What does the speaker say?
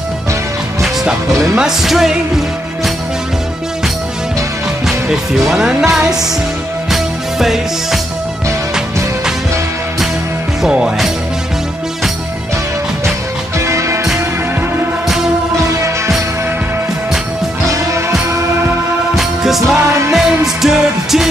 Stop pulling my string. If you want a nice face, boy. 'Cause my name's Dirty.